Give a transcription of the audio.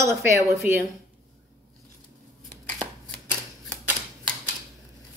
Affair with you.